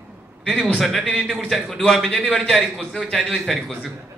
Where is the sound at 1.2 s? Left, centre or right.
Centre.